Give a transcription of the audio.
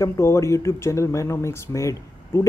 Welcome to our YouTube channel Menomix Made. Today